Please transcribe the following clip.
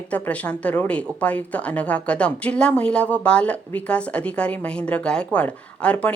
प्रशांत रोडे, उपायुक्त अनघा कदम, जिल्हा महिला व बाल विकास अधिकारी महेंद्र गायकवाड, अर्पण.